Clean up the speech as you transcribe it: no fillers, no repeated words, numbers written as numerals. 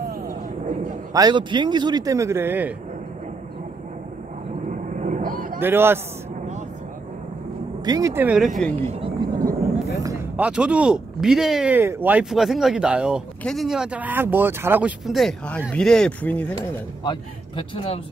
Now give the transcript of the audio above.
아, 이거 비행기 소리 때문에 그래. 내려왔어. 비행기 때문에 그래, 비행기. 아, 저도 미래의 와이프가 생각이 나요. 캐디님한테 막 뭐 잘하고 싶은데, 아, 미래의 부인이 생각이 나네. 아, 베트남.